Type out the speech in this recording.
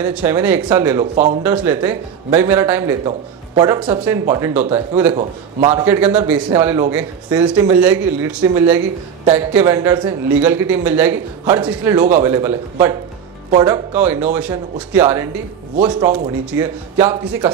6 महीने, एक साल ले लो, फाउंडर्स लेते हैं, मैं भी मेरा टाइम लेता हूँ। प्रोडक्ट सबसे इंपॉर्टेंट होता है, क्योंकि देखो मार्केट के अंदर बेचने वाले लोग हैं, सेल्स टीम मिल जाएगी, लीड्स टीम मिल जाएगी, टेक के वेंडर्स हैं, लीगल की टीम मिल जाएगी, हर चीज़ के लिए लोग अवेलेबल है। बट प्रोडक्ट का इनोवेशन, उसकी R&D वो स्ट्रांग होनी चाहिए कि आप किसी।